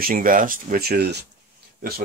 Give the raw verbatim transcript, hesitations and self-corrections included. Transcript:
Fishing vest, which is this one.